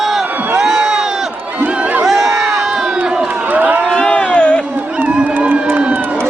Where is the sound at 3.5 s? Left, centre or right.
Right.